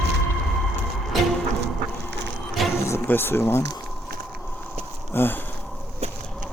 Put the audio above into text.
Записую вам.